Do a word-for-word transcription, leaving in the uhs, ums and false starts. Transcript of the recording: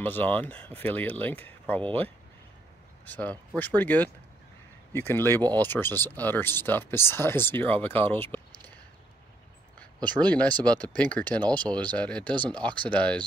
Amazon affiliate link, probably. So works pretty good. You can label all sorts of other stuff besides your avocados. But what's really nice about the Pinkerton also is that it doesn't oxidize.